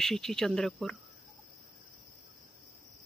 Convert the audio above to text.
तुळशीची चंद्रकोर.